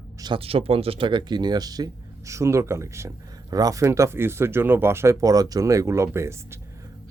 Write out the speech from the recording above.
750 টাকা কিনে আসছি। সুন্দর collection, rough and tough ইউজের জন্য, বাসায় পরার জন্য এগুলো বেস্ট।